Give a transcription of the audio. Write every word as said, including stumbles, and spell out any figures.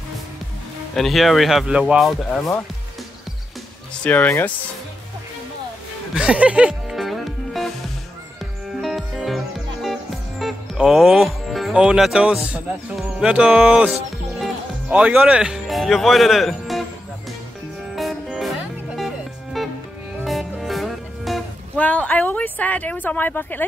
And here we have the wild Emma steering us. Oh, oh, nettles. Nettles! Oh, you got it! You avoided it. Well, I always said it was on my bucket list.